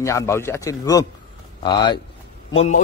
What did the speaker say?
Nhan báo rẽ trên gương. Đấy. Một mẫu.